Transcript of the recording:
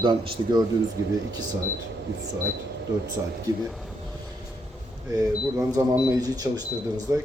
Buradan işte gördüğünüz gibi 2 saat, 3 saat, 4 saat gibi. Buradan zamanlayıcıyı çalıştırdığınızda.